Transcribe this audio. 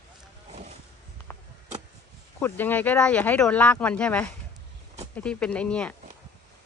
ขุดยังไงก็ได้อย่าให้โดนรากมันใช่ไหมไอ้ที่เป็นไอเนี่ย